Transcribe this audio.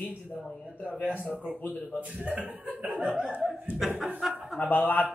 20 da manhã, atravessa a Corcunda de Notre Dame. Na balada.